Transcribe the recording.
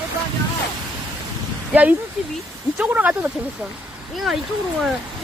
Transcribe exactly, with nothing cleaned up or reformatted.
야, 이, 이쪽으로 가도 더 재밌어. 이가 이쪽으로 가요.